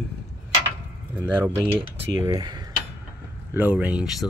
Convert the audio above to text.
And that'll bring it to your low range. So